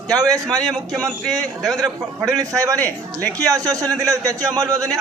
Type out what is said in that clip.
त्यावेळेस माननीय मुख्यमंत्री देवेंद्र फडणवीस साहेबांनी लेखी आश्वासन दिलं, त्याची अंमलबजावणी.